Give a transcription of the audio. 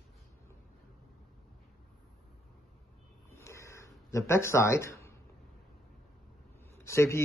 The backside, CP